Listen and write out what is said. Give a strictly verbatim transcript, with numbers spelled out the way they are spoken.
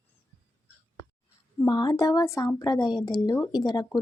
ಮಾಧವ ಸಂಪ್ರದಾಯದಲ್ಲೂ ಇದರ.